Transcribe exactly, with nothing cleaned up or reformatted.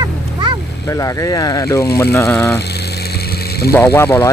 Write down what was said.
Đây là cái đường mình mình bò qua bò lại.